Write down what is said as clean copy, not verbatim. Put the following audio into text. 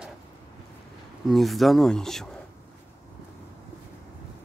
Не сдано ничего.